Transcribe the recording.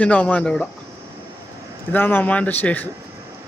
ഒമാന്റെ ഇവിടെ ഇതാണ് ഒമാന്റെ ഷേഖ്.